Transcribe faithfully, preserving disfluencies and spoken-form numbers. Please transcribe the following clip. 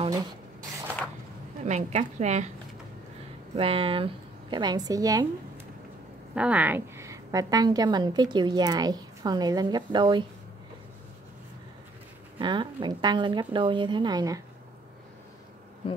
Đi. Các bạn cắt ra và các bạn sẽ dán nó lại và tăng cho mình cái chiều dài phần này lên gấp đôi. Đó, bạn tăng lên gấp đôi như thế này nè.